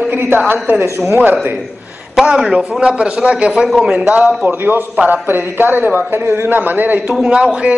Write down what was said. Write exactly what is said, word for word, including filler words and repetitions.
Escrita antes de su muerte. Pablo fue una persona que fue encomendada por Dios para predicar el evangelio de una manera y tuvo un auge.